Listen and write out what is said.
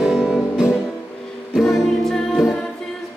Money is.